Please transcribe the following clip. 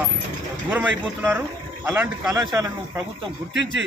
దూరం అయిపోతున్నారు. అలాంటి కళాశాలను ప్రభుత్వం గుర్తించి.